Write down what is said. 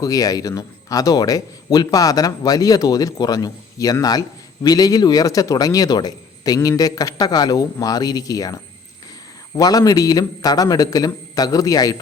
യായിരുന്നു. അതോടെ ഉൽപാദനം വലിയ തോതിൽ കുറഞ്ഞു. എന്നാൽ വിലയിൽ ഉയർച്ച തുടങ്ങിയതോടെ തെങ്ങിന്റെ കഷ്ടകാലവും മാറിയിരിക്കുകയാണ്. വളമിടിയിലും തടമെടുക്കലും തകൃതിയായിട്ടുണ്ട്.